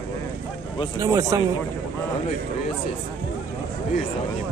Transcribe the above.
Nemoj samo. Ono i trese se. Vidiš za njim.